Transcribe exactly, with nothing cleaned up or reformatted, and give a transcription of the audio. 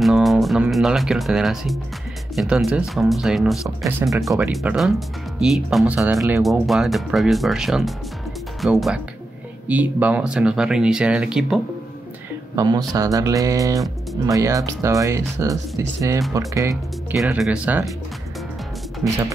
No, no, no la quiero tener así. Entonces vamos a irnos, es en recovery, perdón, y vamos a darle go back the previous version, go back, y vamos, se nos va a reiniciar el equipo. Vamos a darle my apps devices, dice, ¿por qué quieres regresar? Mis.